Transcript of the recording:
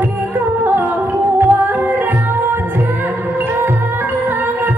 นี่ก็ผัวเราชนะ